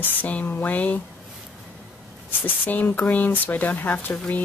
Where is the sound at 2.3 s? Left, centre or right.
Left.